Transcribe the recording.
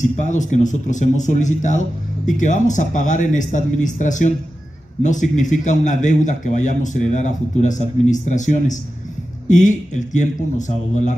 Que nosotros hemos solicitado y que vamos a pagar en esta administración. No significa una deuda que vayamos a heredar a futuras administraciones. Y el tiempo nos ha dado la